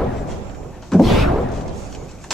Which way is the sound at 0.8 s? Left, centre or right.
Centre.